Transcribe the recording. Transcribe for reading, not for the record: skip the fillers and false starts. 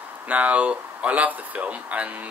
Now, I love the film, and